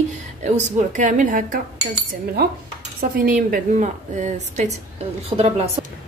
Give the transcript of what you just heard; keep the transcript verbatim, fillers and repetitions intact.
أسبوع كامل هكا كنستعملها. صافي هنايا من بعد ما سقيت الخضرة ب la sauce.